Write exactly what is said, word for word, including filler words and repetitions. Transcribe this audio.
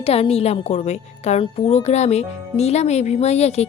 এটা নিলাম করবে, কারণ পুরো গ্রামে নিলামে ভীমাইয়াকে।